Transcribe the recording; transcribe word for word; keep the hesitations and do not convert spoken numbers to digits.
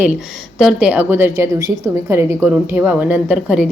तर ते अगोदरच्या दिवशीच तुम्ही खरेदी करून ठेवावं, नंतर खरेदी.